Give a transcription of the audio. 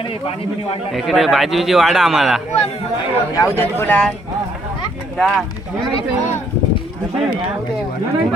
इकडे भाजी बिजी वाडा आम्हाला. जाऊ दे.